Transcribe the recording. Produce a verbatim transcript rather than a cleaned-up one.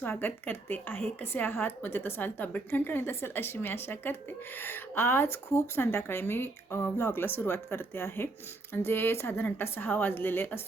स्वागत करते आहे. कसे आहात? मजेत असाल, तब्येत ठणठणीत असेल अशी मी आशा करते. आज खूप संध्याकाळी मी व्लॉगला सुरुवात करते आहे, म्हणजे साधारणतः सहा वाजलेले.